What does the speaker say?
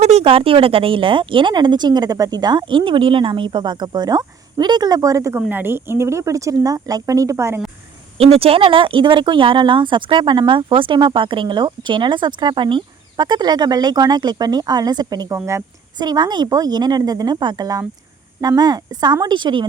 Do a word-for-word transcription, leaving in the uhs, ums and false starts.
ரேவதி கார்த்தியோட கதையில் என்ன நடந்துச்சுங்கிறத பற்றி தான் இந்த வீடியோவில் நாம் இப்போ பார்க்க போகிறோம். வீடியோக்குள்ளே போகிறதுக்கு முன்னாடி இந்த வீடியோ பிடிச்சிருந்தா லைக் பண்ணிட்டு பாருங்கள். இந்த சேனலை இது வரைக்கும் யாரெல்லாம் சப்ஸ்கிரைப் பண்ணாமல் ஃபர்ஸ்ட் டைமாக பார்க்குறீங்களோ சேனலை சப்ஸ்கிரைப் பண்ணி பக்கத்தில் இருக்க பெல் ஐக்கானை கிளிக் பண்ணி ஆல்னு செட் பண்ணிக்கோங்க. சரி வாங்க, இப்போது என்ன நடந்ததுன்னு பார்க்கலாம். நம்ம சாமுண்டீஸ்வரி.